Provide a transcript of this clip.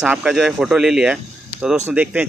सांप का जो है फ़ोटो ले लिया है। तो दोस्तों देखते हैं।